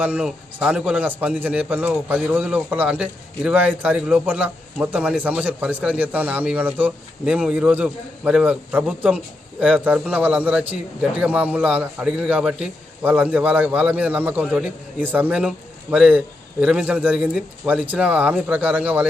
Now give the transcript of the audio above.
వాళ్ళను సానుకూలంగా స్పందించిన నేపథ్యంలో 10 రోజుల లోపల, అంటే 25 తారీఖు లోపల మొత్తం అన్ని సమస్యలు పరిష్కారం చేస్తామని హామీ ఇవ్వడంతో మేము ఈరోజు మరి ప్రభుత్వం తరపున వాళ్ళందరూ వచ్చి గట్టిగా మామూలు అడిగింది కాబట్టి వాళ్ళ మీద నమ్మకంతో ఈ సమ్మెను మరి విరమించడం జరిగింది. వాళ్ళు ఇచ్చిన హామీ ప్రకారంగా వాళ్ళ.